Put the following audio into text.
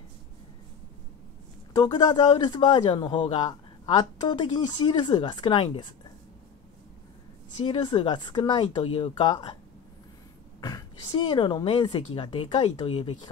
ドクターザウルスバージョンの方が圧倒的にシール数が少ないんです。シール数が少ないというか、シールの面積がでかいというべきか。